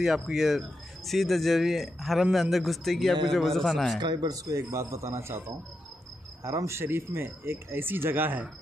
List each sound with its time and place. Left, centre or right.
0.0 s speech: centre
4.0 s speech: right
4.6 s a man's voice: right
6.4 s speech: right